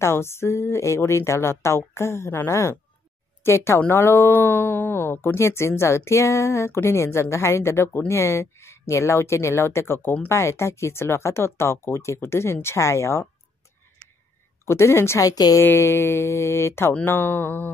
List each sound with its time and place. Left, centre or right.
0.0 s speech: left
14.6 s speech: left
15.2 s speech: left
15.6 s speech: left